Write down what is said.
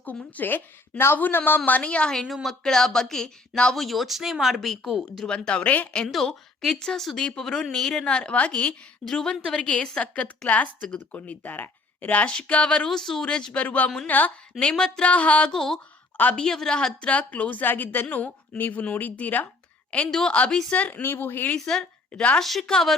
ಮುಂಚೆ ನಾವು ನಮ್ಮ ಮನೆಯ ಹೆಣ್ಣು ಮಕ್ಕಳ ಬಗ್ಗೆ ನಾವು ಯೋಚನೆ ಮಾಡಬೇಕು ಧ್ರುವಂತ್ ಅವರೇ ಎಂದು ಕಿಚ್ಚ ಸುದೀಪ್ ಅವರು ನೇರವಾಗಿ ಧ್ರುವಂತ್ ಅವರಿಗೆ ಸಖತ್ ಕ್ಲಾಸ್ ತೆಗೆದುಕೊಂಡಿದ್ದಾರೆ. ರಾಶಿಕಾ ಅವರು ಸೂರಜ್ ಬರುವ ಮುನ್ನ ನಿಮ್ಮತ್ರ ಹಾಗೂ ಅಭಿಯವರ ಹತ್ರ ಕ್ಲೋಸ್ ಆಗಿದ್ದನ್ನು ನೀವು ನೋಡಿದ್ದೀರಾ ಎಂದು ಅಭಿ ಸರ್, ನೀವು ಹೇಳಿ ಸರ್. ರಾಶಿಕಾ ಅವರು.